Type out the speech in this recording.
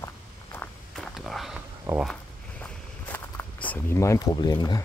Da, aber ist ja nicht mein Problem, ne?